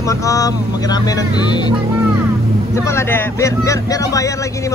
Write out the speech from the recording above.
Om, makin rame nanti. Cepatlah deh, biar Om bayar lagi nih.